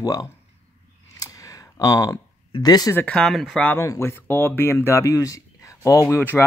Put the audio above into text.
Well. This is a common problem with all BMWs, all-wheel drive.